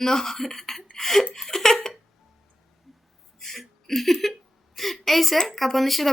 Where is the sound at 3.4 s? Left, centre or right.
Centre.